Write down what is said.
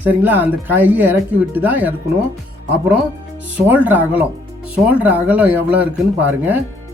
சரிங்களா? அந்த கையை இறக்கி விட்டு தான் இறக்கணும். அப்புறம் ஷோல்டர் அகலம் எவ்வளோ இருக்குன்னு பாருங்கள்.